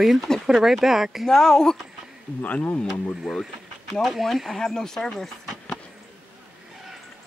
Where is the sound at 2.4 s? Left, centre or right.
Left.